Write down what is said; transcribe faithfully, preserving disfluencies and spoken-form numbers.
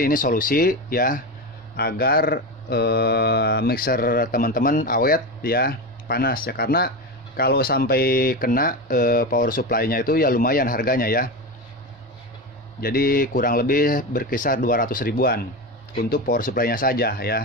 Ini solusi ya agar eh, mixer teman-teman awet ya, panas ya, karena kalau sampai kena eh, power supply-nya itu ya lumayan harganya ya. Jadi kurang lebih berkisar dua ratus ribuan untuk power supply-nya saja ya.